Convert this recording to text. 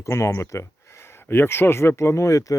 Економити. Якщо ж ви плануєте